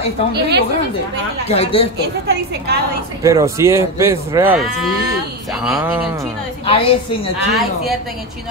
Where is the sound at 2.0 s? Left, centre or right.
Right.